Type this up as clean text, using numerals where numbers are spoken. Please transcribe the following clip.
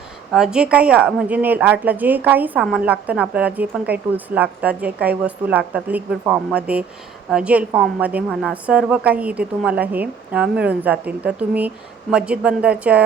जे काही म्हणजे नेल आर्टला जे काही सामान लागतं ना आपल्याला, जे पण काही टूल्स लागतात, जे काही वस्तू लागतात लिक्विड फॉर्ममध्ये, जेल फॉर्ममध्ये म्हणा, सर्व काही इथे तुम्हाला हे मिळून जातील. तर तुम्ही मस्जिद बंदरच्या.